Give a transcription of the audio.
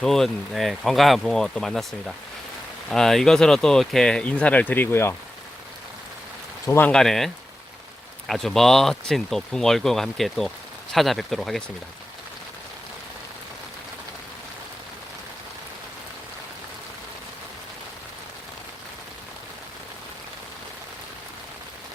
좋은 건강한 붕어 또 만났습니다. 이것으로 또 이렇게 인사를 드리고요. 조만간에 아주 멋진 또 붕어 얼굴과 함께 또 찾아뵙도록 하겠습니다.